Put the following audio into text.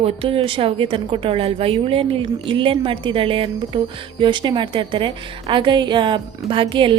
ಒತ್ತು ಶಾವಿಗೆ ತಂದ್ಕೊಟ್ಟವಳಲ್ವ, ಇವಳೇನು ಇಲ್ಲೇನು ಮಾಡ್ತಿದ್ದಾಳೆ ಅಂದ್ಬಿಟ್ಟು ಯೋಚನೆ ಮಾಡ್ತಾ ಇರ್ತಾರೆ. ಆಗ ಭಾಗ್ಯ ಎಲ್ಲ.